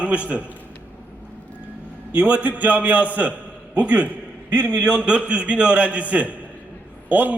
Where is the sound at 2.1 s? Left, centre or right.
Right.